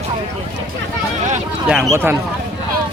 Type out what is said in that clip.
ย่างบ่ทัน